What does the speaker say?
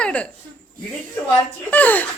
ഇട്. ഇടിച്ച് വലിച്ച്.